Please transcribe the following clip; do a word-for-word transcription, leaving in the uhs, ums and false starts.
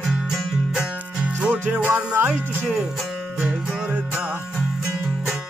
छोटे वरनाई तुझे बेजोरता।